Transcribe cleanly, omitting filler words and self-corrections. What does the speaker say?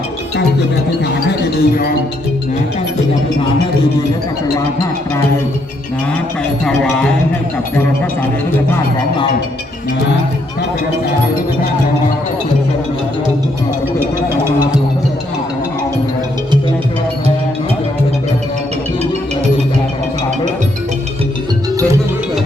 ตั้งจิตอธิษฐานให้ดีๆโยมนะตั้งจิตอธิษฐานให้ดีๆแล้วก็ไปวางผ้าไตรนะไปถวายให้กับบรมพระสารีริกธาตุของเรานะพระบรมสารีริกธาตุของเราก็เปรียบเสมือนองค์สมเด็จพระสัมมาสัมพุทธเจ้าของเราเลยเป็นตัวแทนเนาะโยมเป็นตัวแทนเป็นที่ยึดเหนี่ยวจิตใจของชาวพุทธ เป็นที่ยึดเหนี่ยว